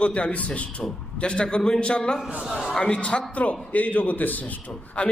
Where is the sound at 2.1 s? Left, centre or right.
Centre.